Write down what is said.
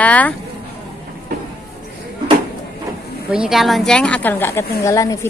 Bunyikan lonceng agar nggak ketinggalan.